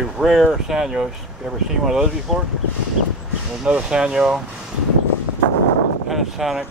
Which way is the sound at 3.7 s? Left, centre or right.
Centre.